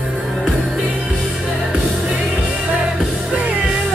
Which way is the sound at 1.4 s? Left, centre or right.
Centre.